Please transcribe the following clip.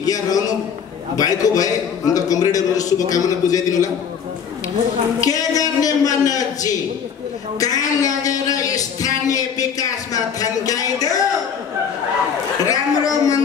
यहाँ रहनु भएको भए अन्त कमरेडहरू शुभकामना बुझाइदिनु होला। के गर्ने मनोजजी, कहाँ लगेर स्थानीय विकासमा थन्क्याइदो राम्रो।